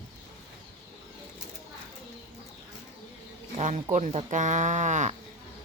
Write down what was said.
การก้นตะกร้า